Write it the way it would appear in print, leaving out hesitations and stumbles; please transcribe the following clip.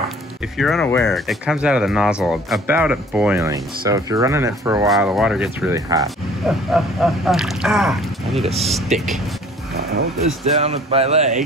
If you're unaware, it comes out of the nozzle about at boiling. So if you're running it for a while, the water gets really hot. I need a stick. I'll hold this down with my leg.